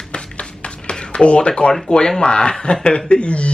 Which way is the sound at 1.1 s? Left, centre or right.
Left.